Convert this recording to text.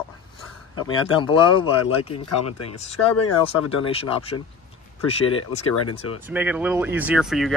Help me out down below by liking, commenting, and subscribing. I also have a donation option. Appreciate it. Let's get right into it. To make it a little easier for you